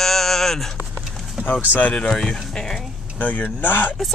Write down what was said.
How excited are you? Very. No, you're not. It's